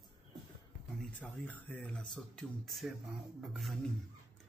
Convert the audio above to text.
אני צריך לעשות תיאום צבע בגוונים.